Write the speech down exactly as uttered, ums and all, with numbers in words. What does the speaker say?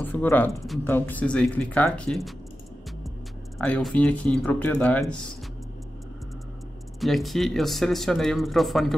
Configurado. Então eu precisei clicar aqui, aí eu vim aqui em propriedades, e aqui eu selecionei o microfone que eu